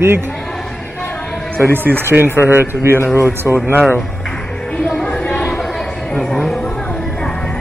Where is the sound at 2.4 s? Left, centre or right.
Right.